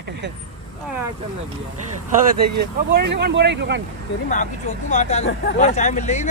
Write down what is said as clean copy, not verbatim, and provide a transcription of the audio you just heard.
चल रही है। हाँ बताइए। बोरी दुकान, बोरी दुकान। तेरी माँ की चोतू माता चाय मिल रही।